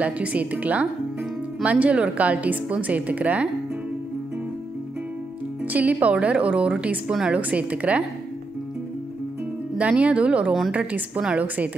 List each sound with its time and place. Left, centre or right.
0.0 s a woman's voice: right
5.7 s a woman's voice: right
9.8 s a woman's voice: right